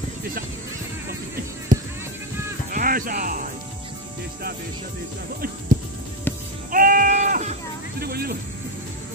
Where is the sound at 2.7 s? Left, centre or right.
Right.